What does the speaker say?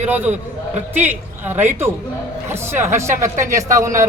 ఈరోజు ప్రతి రైతు హర్షం వ్యక్తం చేస్తూ ఉన్నారు.